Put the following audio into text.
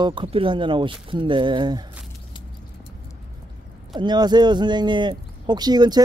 커피를 한잔 하고 싶은데. 안녕하세요, 선생님. 혹시 이 근처에